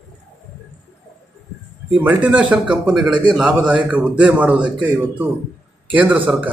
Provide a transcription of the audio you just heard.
ಈ ಮಲ್ಟಿನ್ಯಾಷನಲ್ ಕಂಪನಿಗಳಿಗೆ ಲಾಭದಾಯಕ ಹುದ್ದೆ ಮಾಡುವುದಕ್ಕೆ ಇವತ್ತು ಕೇಂದ್ರ ಸರ್ಕಾರ.